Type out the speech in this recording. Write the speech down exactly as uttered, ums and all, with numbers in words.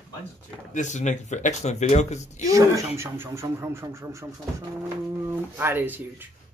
Mine's two. This is making for excellent video because it's huge. Shum, shum, shum, shum, shum, shum, shum, shum, shum, shum, shum. That is huge.